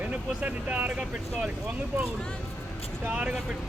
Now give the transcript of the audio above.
వెన్నుపూస నిటారుగా పెట్టుకోవాలి, వంగిపోకూడదు, నిటారుగా పెట్టుకోవాలి.